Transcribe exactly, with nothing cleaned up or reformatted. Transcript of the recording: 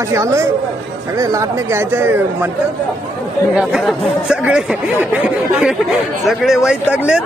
अशी आलोय, सगळे लाटणे घ्यायचे म्हणतात, सगळे सगळे वैतागलेत.